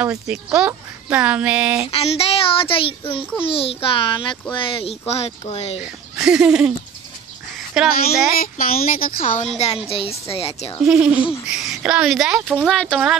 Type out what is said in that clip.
볼 수 있고 그다음에 안 돼요. 저 은콩이 이거 안 할 거예요. 이거 할 거예요. 그럼 이제 막내가 가운데 앉아 있어야죠. 그럼 이제 봉사활동을 하러.